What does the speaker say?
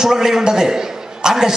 சூழல் வந்தது. அங்க.